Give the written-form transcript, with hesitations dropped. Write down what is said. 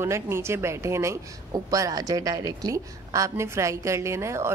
Donut नीचे बैठे नहीं, ऊपर आ जाए डायरेक्टली। आपने फ्राई कर लेना है। और।